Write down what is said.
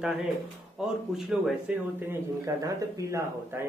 है और कुछ लोग ऐसे होते हैं जिनका दांत पीला होता है।